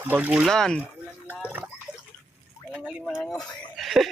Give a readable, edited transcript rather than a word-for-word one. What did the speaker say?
Bagulan. Bagulan lang. Walang alimango.